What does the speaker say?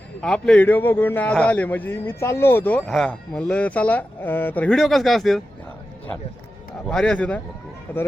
आपले व्हिडिओ बघून आज आले, म्हणजे मी चाललो होतो, म्हणलं चला. तर व्हिडिओ कसं काय असते? छान. भारी असते ना? तर.